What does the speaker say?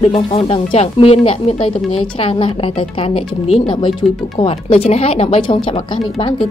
ដូចបងប្អូនដឹងអញ្ចឹងមានអ្នកមានដីទំនេរច្រើនណាស់ដែលត្រូវការអ្នកជំនាញដើម្បីជួយពួកគាត់ដូច្នេះហើយដើម្បីឈោងចាប់ឱកាសនេះបានគឺ។